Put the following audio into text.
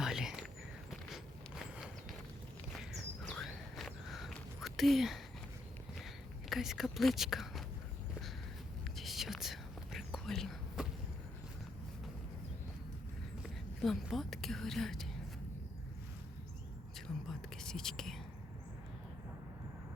Далі. Ух ти, якась капличка. Чи що це? Прикольно. Лампадки горять. Чи лампадки, свічки.